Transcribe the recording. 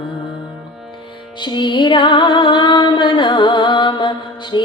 Sreeramanama.